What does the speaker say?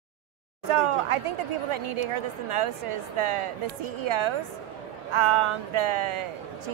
So I think the people that need to hear this the most is the CEOs, the chief